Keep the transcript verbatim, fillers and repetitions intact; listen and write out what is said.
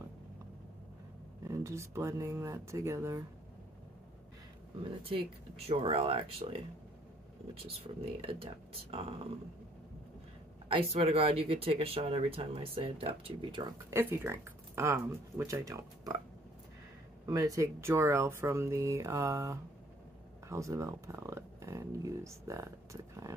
And just blending that together. I'm going to take Jor-El, actually, which is from the Adept. Um, I swear to God, you could take a shot every time I say Adept, you'd be drunk. If you drink, um, which I don't, but I'm going to take Jor-El from the uh, House of El palette and use that to kind